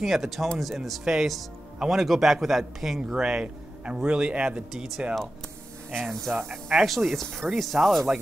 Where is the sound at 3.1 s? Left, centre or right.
Centre.